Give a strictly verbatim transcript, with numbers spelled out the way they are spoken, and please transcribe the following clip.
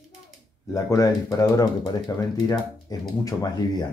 La cola del disparador, aunque parezca mentira, es mucho más liviana.